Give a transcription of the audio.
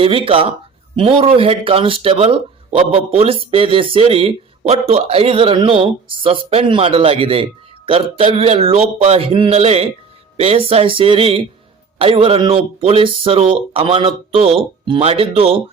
ದೇವಿಕಾ, ಮೂರು head constable, ಒಬ್ಬ police ಪೇದೆ ಸೇರಿ ಒಟ್ಟು ಐದರನ್ನು ಸಸ್ಪೆಂಡ್ ಮಾಡಲಾಗಿದೆ. ಕರ್ತವ್ಯ ಲೋಪ ಹಿನ್ನೆಲೆ ಪಿಎಸ್ಐ ಸೇರಿ ಐವರನ್ನು ಪೊಲೀಸರು ಅಮಾನತು ಮಾಡಿದ್ದು.